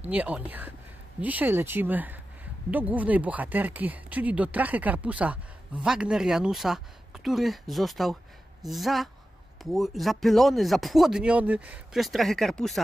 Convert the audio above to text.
Nie o nich. Dzisiaj lecimy do głównej bohaterki, czyli do Trachycarpusa wagnerianusa, który został zapylony, zapłodniony przez Trachycarpusa